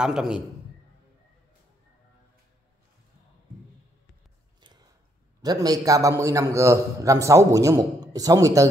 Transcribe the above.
800.000. Redmi K30 5G, RAM 6 bộ nhớ 1 64.